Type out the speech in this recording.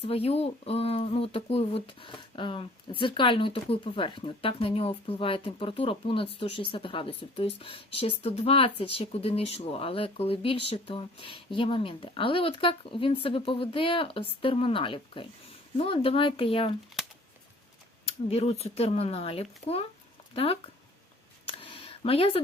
Свою ну, таку вот дзеркальну таку поверхню. Так на нього впливає температура понад 160 градусів. Тобто ще 120, ще куди не йшло, але коли більше, то є моменти. Але от як він себе поведе з термоналіпкою? Ну, от давайте я беру цю термоналіпку. Так. Моя